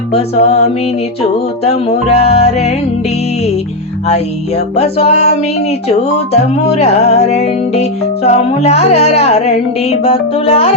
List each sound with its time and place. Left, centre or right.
0.1 s music: left
1.6 s music: left
4.1 s music: left
6.7 s music: left